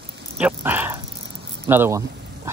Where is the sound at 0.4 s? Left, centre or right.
Centre.